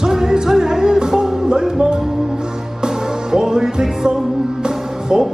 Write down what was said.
吹起吹起風裏夢，過去的心火。